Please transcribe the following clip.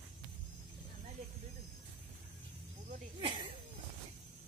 Buro de.